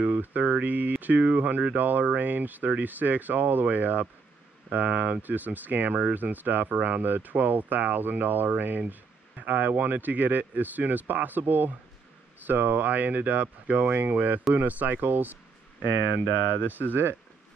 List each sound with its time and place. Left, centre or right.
0.0 s speech: right
1.8 s speech: right
16.6 s speech: left
16.9 s speech: right